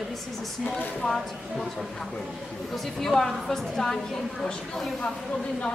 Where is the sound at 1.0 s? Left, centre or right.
Centre.